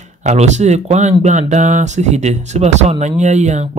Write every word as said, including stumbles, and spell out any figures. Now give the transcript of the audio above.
Alo se kwa ngban dan se hide se ba so na nya yan.